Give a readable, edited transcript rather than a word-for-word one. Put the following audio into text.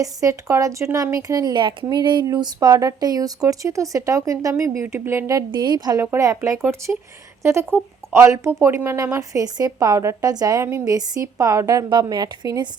Set করার জন্য আমি এখানে ল্যাকমের এই লুজ পাউডারটা ইউজ করছি। তো সেটাও কিন্তু আমি বিউটি ব্লেন্ডার দিয়েই ভালো করে অ্যাপ্লাই করছি, যাতে খুব অল্প পরিমাণে আমার ফেসে পাউডারটা যায়। আমি বেশি পাউডার বা ম্যাট ফিনিশ।